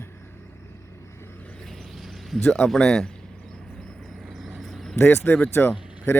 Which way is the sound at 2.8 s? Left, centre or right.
Centre.